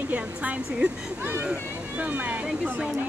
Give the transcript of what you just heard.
You have time to for my Thank you so name.